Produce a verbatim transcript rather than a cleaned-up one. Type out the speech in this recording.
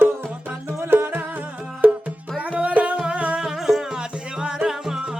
తల్లులారా. రాఘవరామ దేవరామ.